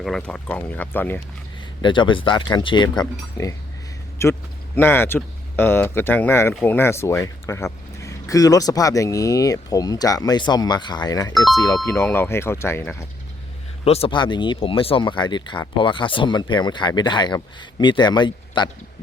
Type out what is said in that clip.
กำลังถอดกล่องอยู่ครับตอนนี้ เดี๋ยวจะไปสตาร์ทคันเชฟครับนี่ ชุดหน้าชุด กระจังหน้ากันโครงหน้าสวยนะครับ คือรถสภาพอย่างนี้ผมจะไม่ซ่อมมาขายนะ FC เราพี่น้องเราให้เข้าใจนะครับ รถสภาพอย่างนี้ผมไม่ซ่อมมาขายเด็ดขาดเพราะว่าค่าซ่อมมันแพงมันขายไม่ได้ครับ มีแต่มาตัด